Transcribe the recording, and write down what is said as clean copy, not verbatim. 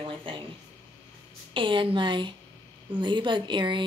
Only thing. And my ladybug earring.